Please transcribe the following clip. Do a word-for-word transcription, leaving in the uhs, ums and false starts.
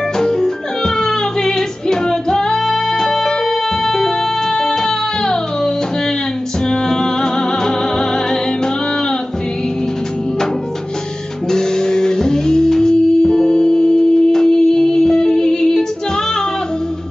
Love is pure gold and time a thief. We're late, darling.